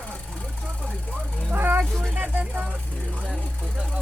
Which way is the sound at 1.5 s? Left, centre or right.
Right.